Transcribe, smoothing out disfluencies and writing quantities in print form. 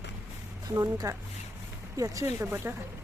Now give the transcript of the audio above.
ถนนก็เปียกชื้นไปเบิดเลยค่ะ